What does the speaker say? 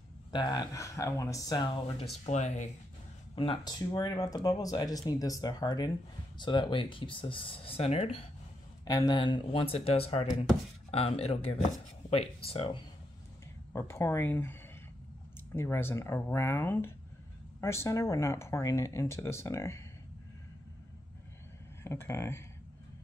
That I want to sell or display. I'm not too worried about the bubbles. I just need this to harden so that way it keeps this centered. And then once it does harden, it'll give it weight. So we're pouring the resin around our center. We're not pouring it into the center. Okay.